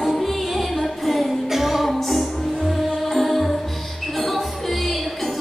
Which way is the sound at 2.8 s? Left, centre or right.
Centre.